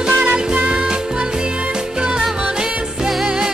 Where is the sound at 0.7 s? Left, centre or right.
Centre.